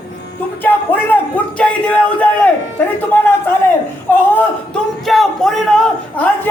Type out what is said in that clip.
तुमच्या पोरीनं कुठच्याही दिवे उजळले तरी तुम्हाला चालेल. अहो, तुमच्या पोरीनं आज.